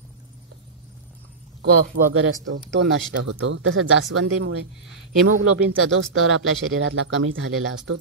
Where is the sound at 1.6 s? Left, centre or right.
Right.